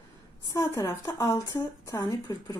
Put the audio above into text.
Sağ tarafta 6 tane pırpırım.